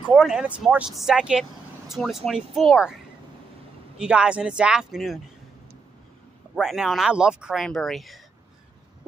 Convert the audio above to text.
Recording, and it's March 2nd, 2024. You guys, and it's afternoon right now, and I love cranberry.